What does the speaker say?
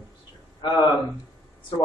So.